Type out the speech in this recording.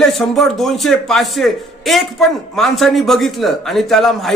100, 200, 500 एक पण माणसांनी बघितलं आणि त्याला माहिती.